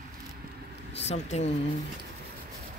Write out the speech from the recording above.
Something.